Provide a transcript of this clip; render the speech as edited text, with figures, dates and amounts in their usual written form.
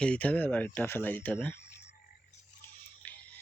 দিতে হবে আর আরেকটা ফেলাই দিতে হবে।